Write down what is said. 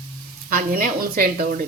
ಹಾಗೆಯೇ ಹುಣಸೆಹಣ್ಣು ತೊಗೊಂಡಿದ್ದೀನಿ.